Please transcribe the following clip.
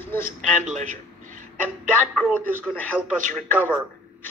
Business and leisure. And that growth is going to help us recover.